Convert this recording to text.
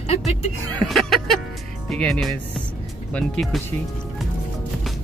ठीक आहे, एनिवेज, मन की खुशी.